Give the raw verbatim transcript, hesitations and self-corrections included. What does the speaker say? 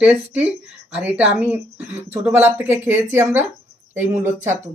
Tasty. আর এটা আমি ছোটোবেলার থেকে খেয়েছি আমরা এই মূলোর ছাতু।